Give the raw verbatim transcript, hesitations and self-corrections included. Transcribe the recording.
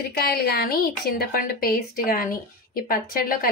ఉసిరికాయలు కానీ చింతపండు పేస్ట్ కానీ ఈ పచ్చడిలో.